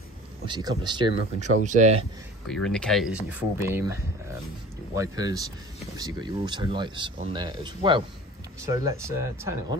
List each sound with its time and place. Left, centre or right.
0.5 s speech: centre
2.4 s speech: centre